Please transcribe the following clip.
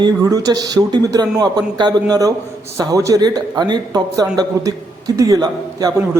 व्हिडिओच्या शेवटी मित्रांनो, आपण काय बघणार आहोत? साहोचे रेट आणि टॉपचा अंडाकृती किती गेला ते आपण व्हिडिओ.